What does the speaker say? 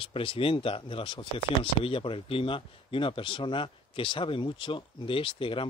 Es presidenta de la Asociación Sevilla por el Clima y una persona que sabe mucho de este gran